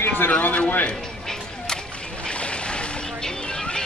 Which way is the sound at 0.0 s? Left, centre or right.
Left.